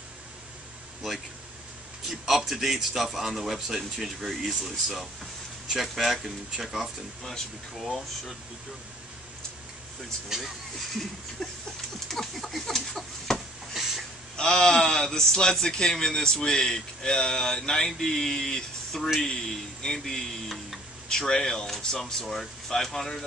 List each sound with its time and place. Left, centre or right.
2.0 s a man's voice: centre
10.3 s speech: centre
12.1 s a sound: centre
12.6 s chicken: centre
14.3 s a man's voice: centre